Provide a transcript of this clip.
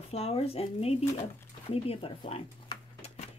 Flowers and maybe a butterfly.